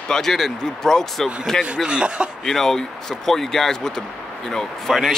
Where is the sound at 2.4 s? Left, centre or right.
Centre.